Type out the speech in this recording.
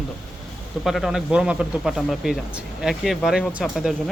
দোপাট্টাটা অনেক বড় মাপের দোপাট্টা আমরা পেয়ে যাচ্ছি। একেবারে হচ্ছে আপনাদের জন্য।